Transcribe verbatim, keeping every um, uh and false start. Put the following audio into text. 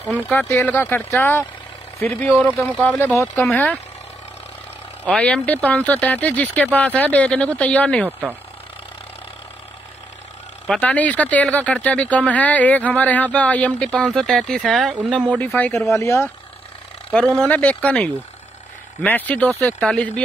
उनका तेल का खर्चा फिर भी औरों के मुकाबले बहुत कम है। I am T पाँच सौ तैंतीस जिसके पास है बेचने को तैयार नहीं होता, पता नहीं इसका तेल का खर्चा भी कम है। एक हमारे यहाँ पे I am T पाँच सौ तैंतीस है, उनने मॉडिफाई करवा लिया पर उन्होंने बेचा नहीं। वो मैसी दो सौ इकतालीस भी।